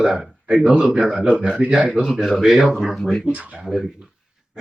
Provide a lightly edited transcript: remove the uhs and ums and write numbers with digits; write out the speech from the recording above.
အဲ့လုံးစုံပြတာလုံနေအတိအကျအဲ့လုံးစုံပြတော့ဘယ်ရောက်မှမဟုတ်ဘူးဒါလည်း။